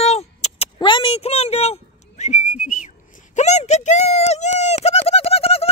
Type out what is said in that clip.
Remy, come on, girl. Come on, good girl. Yay! Come on, come on, come on, come on, come on.